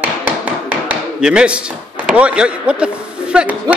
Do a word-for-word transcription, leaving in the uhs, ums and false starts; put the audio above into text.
You missed. Oh, what the frick? What?